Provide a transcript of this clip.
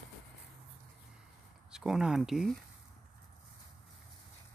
What's going on, D?